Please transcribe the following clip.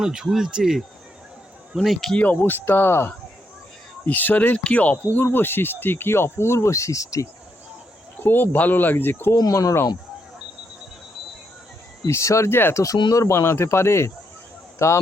ঝুলছে, মানে কি অবস্থা! ঈশ্বরের কি অপূর্ব সৃষ্টি, কি অপূর্ব সৃষ্টি! খুব ভালো লাগছে, খুব মনোরম। ঈশ্বর যে এত সুন্দর বানাতে পারে তা।